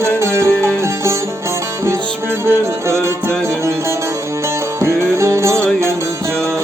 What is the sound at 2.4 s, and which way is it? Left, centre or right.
Music, right.